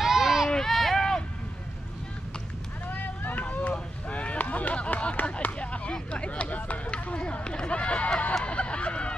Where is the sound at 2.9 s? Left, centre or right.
Left.